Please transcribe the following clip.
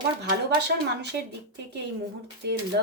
তোমার ভালোবাসার মানুষের দিক থেকে এই মুহূর্তে।